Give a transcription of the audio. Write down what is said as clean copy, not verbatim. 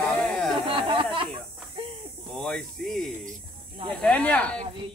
Hoy sí. Yesenia.